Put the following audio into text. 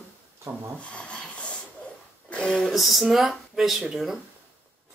Tamam. Isısına 5 veriyorum.